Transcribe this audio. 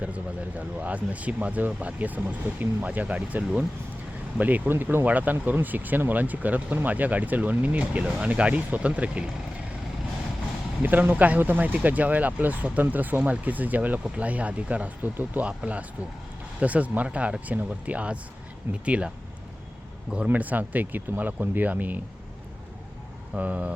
कर्जबाजारी झालो. आज नशीब माझं भाग्य समजतो की मी माझ्या गाडीचं लोन भले इकडून तिकडून वाढाताण करून शिक्षण मुलांची करत पण माझ्या गाडीचं लोन मी नील केलं आणि गाडी स्वतंत्र केली. मित्रांनो, काय होतं माहिती का, ज्यावेळेला आपलं स्वतंत्र स्वमालकीचं ज्यावेळेला कुठलाही अधिकार असतो तो तो आपला असतो. तसंच मराठा आरक्षणावरती आज मितीला गव्हर्मेंट सांगतं आहे की तुम्हाला कुणबी आम्ही.